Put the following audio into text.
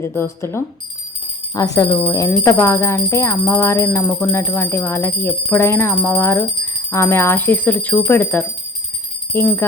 దోస్తులు. అసలు ఎంత బాగా అంటే అమ్మవారిని నమ్ముకున్నటువంటి వాళ్ళకి ఎప్పుడైనా అమ్మవారు ఆమె ఆశీస్సులు చూపెడతారు. ఇంకా.